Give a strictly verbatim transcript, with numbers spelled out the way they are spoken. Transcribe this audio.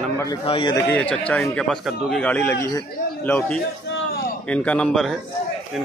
Number लिखा है, ये देखिए ये चचा, इनके पास कद्दू की गाड़ी लगी है, लौकी, इनका नंबर है।